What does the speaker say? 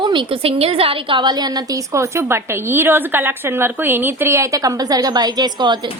మీకు సింగిల్ శారీ కావాలి అన్న తీసుకోవచ్చు. బట్ ఈ రోజు కలెక్షన్ వరకు ఎనీ త్రీ అయితే కంపల్సరీగా బై చేసుకోవచ్చు.